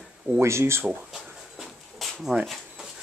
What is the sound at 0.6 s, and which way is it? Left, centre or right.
Speech, right.